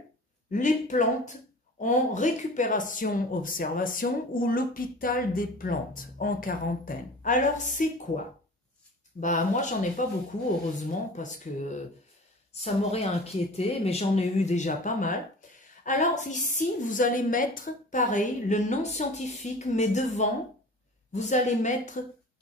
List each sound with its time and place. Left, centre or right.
0.5 s speech: left
9.2 s speech: left
11.1 s speech: left